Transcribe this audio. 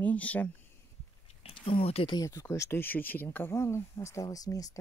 Меньше. Вот это я тут кое-что еще черенковала. Осталось место.